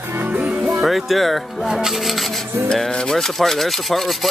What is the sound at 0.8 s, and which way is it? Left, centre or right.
Speech, centre.